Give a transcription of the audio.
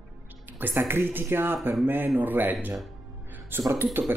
Questa critica per me non regge, soprattutto.